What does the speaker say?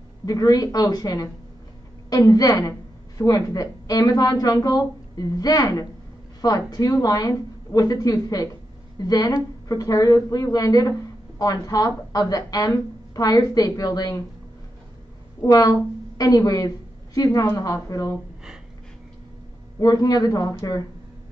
Degree ocean, and then swam to the Amazon jungle, then fought two lions with a toothpick, then precariously landed on top of the Empire State Building. Well, anyways, she's now in the hospital, working as a doctor.